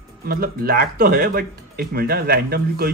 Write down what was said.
मतलब लैग तो है, बट एक मिनट, रैंडमली कोई।